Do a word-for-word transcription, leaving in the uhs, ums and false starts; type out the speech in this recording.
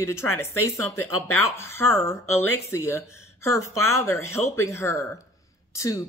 To try to say something about her, Alexia, her father helping her to